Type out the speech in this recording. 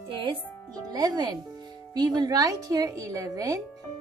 is 11. We will write here 11.